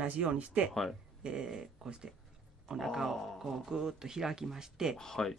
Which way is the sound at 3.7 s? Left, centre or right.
Centre.